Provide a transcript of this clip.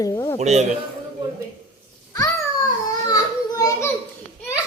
পড়ে যাবে।